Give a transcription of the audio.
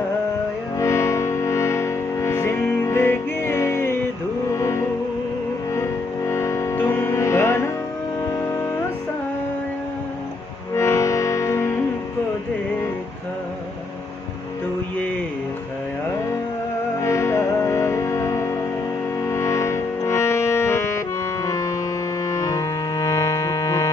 आया। जिंदगी धूप तुम घना साया, तुमको देखा तो ये ख्याल आया।